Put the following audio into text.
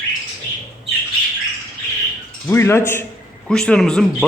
Bu ilaç kuşlarımızın